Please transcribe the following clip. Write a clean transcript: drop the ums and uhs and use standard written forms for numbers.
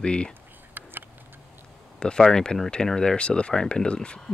The firing pin retainer there so the firing pin doesn't